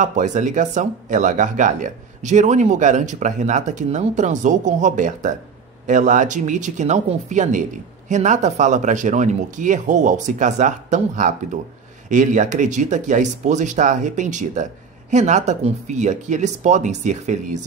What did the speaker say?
Após a ligação, ela gargalha. Jerônimo garante para Renata que não transou com Roberta. Ela admite que não confia nele. Renata fala para Jerônimo que errou ao se casar tão rápido. Ele acredita que a esposa está arrependida. Renata confia que eles podem ser felizes.